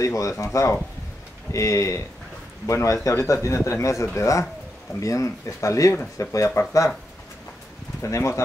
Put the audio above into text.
Hijo de Sansao. Bueno, este ahorita tiene 3 meses de edad, también está libre, se puede apartar. Tenemos